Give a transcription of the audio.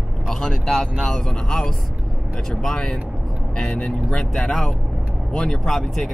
$100,000 on a house that you're buying and then you rent that out, one, you're probably taking